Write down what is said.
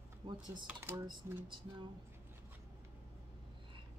What does Taurus need to know?